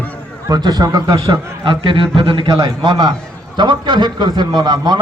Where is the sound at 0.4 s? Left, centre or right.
Right.